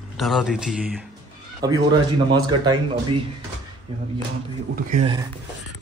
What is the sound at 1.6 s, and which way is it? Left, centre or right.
Speech, centre.